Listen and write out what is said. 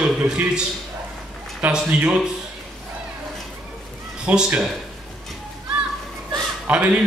Գլխից 17 խոսքը։ Ավելի։